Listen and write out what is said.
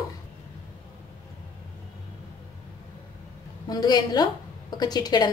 ముందుగా ఇందులో ఒక చిటికెడు.